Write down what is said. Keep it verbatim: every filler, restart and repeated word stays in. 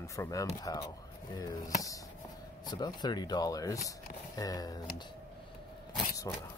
From Mpow is it's about thirty dollars, and I just want to